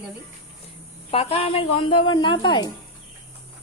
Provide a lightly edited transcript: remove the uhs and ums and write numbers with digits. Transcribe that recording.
পাকা আমের গন্ধ আবার না পায়।